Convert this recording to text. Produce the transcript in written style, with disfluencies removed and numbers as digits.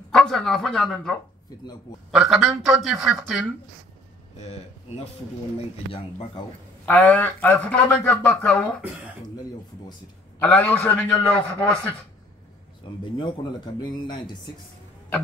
Comme ça ŋa a fo ɲaameŋ to. Fitina kuwo. Bari kabiriŋ 2015. Ŋa futuwo meŋ ke jaŋ Bakau. A ye futuwo meŋ ke Bakau. Ntolu le ye wo futuwo siti. Alhaji Ousainou ɲolu le ye wo futuwo siti. So m be ɲoo kono le kabiriŋ 96. A